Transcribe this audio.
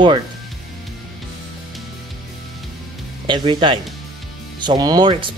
Every time. So more